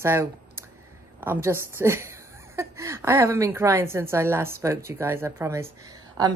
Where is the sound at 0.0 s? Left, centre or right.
Centre.